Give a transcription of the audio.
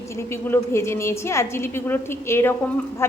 জিলিপিগুলো ভেজে নিয়েছি। আর জিলিপিগুলো ঠিক এইরকমভাবে।